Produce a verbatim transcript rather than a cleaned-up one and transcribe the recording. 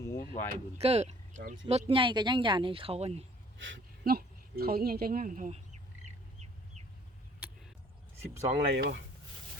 หมูวายบุญ เกอร์ สามสี่ รถใหญ่ก็ยังย่านให้เขาอันนี้เนาะเขาเอียงจะงามเขา สิบสองไรวะ